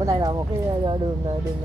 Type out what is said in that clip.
Bên đây là một cái đường.